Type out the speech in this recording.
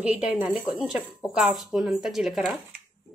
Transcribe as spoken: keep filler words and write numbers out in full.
Heat అయిందండి. కొంచెం ఒక హాఫ్ స్పూన్ అంతా జీలకర్ర.